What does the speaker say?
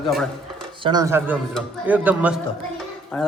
આપણે ચણાનું શાક જો મિત્રો, એકદમ મસ્ત. અને.